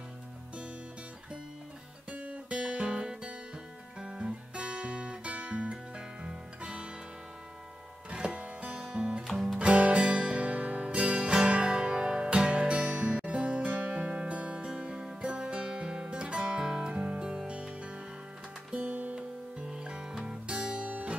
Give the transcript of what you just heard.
(no speech)